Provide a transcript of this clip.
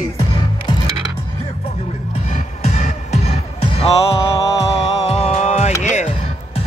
Get funky with it. Oh, yeah.